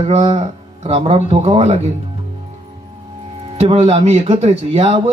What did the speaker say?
सगळा रामराम ठोकावा लागेल. ते म्हणाले आम्ही एकत्रच यावं.